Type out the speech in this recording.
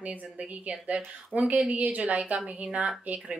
अपनी ज़िंदगी के अंदर, उनके लिए जुलाई का महीना एक।